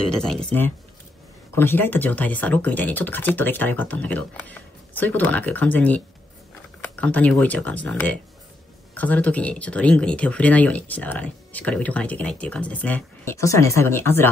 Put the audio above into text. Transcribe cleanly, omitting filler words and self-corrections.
いうデザインですね。この開いた状態でさ、ロックみたいにちょっとカチッとできたらよかったんだけど、そういうことはなく完全に簡単に動いちゃう感じなんで、飾るときにちょっとリングに手を触れないようにしながらね、しっかり置いとかないといけないっていう感じですね。そしたらね、最後にアズラ。